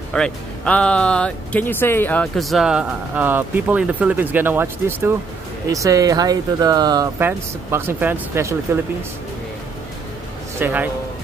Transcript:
All right. Can you say, because people in the Philippines gonna watch this too? You say hi to the fans, boxing fans, especially Philippines. Say hi.